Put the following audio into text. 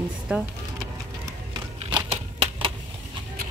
Stuff.